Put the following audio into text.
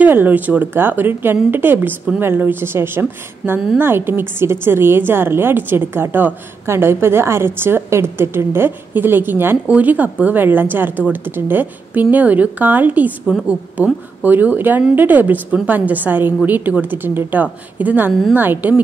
വെള്ളം ഒഴിച്ച് കൊടുക്കുക. ഒരു 2 ടേബിൾ സ്പൂൺ വെള്ളം ഒഴിച്ച ശേഷം നന്നായിട്ട് മിക്സിയുടെ ചെറിയ ജാറിൽ അടിച്ചെടുക്കുക കേട്ടോ. കണ്ടോ, ഇപ്പോൾ ഇത് അരച്ച് എടുത്തിട്ടുണ്ട്. ഇതിലേക്ക് ഞാൻ 1 കപ്പ് വെള്ളം ചേർത്ത് കൊടുത്തിട്ടുണ്ട്. പിന്നെ ഒരു 1/4 ടീസ്പൂൺ ഉപ്പും ഒരു 2 ടേബിൾ സ്പൂൺ പഞ്ചസാരയും കൂടി ഇട്ട് കൊടുത്തിട്ടുണ്ട് കേട്ടോ. ഇത് നന്നായിട്ട്